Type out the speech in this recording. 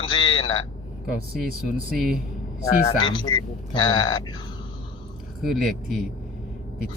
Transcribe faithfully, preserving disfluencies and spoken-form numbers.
สี่น่ะ เก้าสี่ศูนย์สี่สี่สาม ครับผม อ่า คือเลขที่ติด